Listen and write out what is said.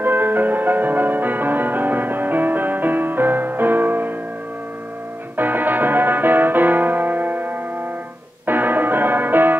(no speech)